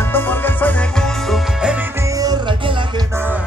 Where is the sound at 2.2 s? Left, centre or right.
Centre.